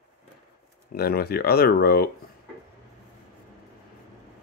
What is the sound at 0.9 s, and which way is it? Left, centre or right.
Speech, left.